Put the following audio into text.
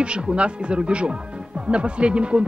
У нас и за рубежом. На последнем конкурсе.